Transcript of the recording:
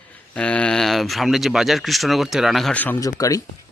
সামনে যে বাজার কৃষ্ণনগর থেকে রানাঘাট সংযোগকারী।